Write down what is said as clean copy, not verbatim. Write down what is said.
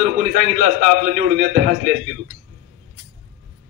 जर कोणी सांगितलं असतं आपलं निवडून येतं, हसले असतील लोक.